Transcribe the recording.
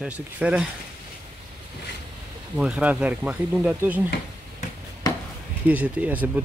Een stukje verder. Mooi graafwerk mag ik doen daartussen. Hier zit de eerste.